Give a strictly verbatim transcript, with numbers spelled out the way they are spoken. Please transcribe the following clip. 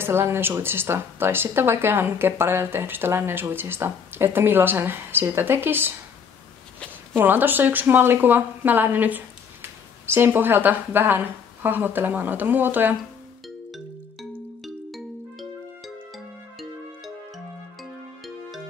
Lännensuitsista tai sitten vaikka ihan keppareilla tehdystä lännensuitsista, että millaisen siitä tekis. Mulla on tossa yksi mallikuva. Mä lähden nyt sen pohjalta vähän hahmottelemaan noita muotoja.